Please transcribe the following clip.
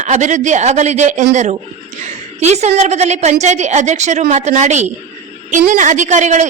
ಅಭಿವೃದ್ಧಿ ಆಗಲಿದೆ ಎಂದರು. ಈ ಸಂದರ್ಭದಲ್ಲಿ ಪಂಚಾಯಿತಿ ಅಧ್ಯಕ್ಷರು ಮಾತನಾಡಿ, ಇಂದಿನ ಅಧಿಕಾರಿಗಳು.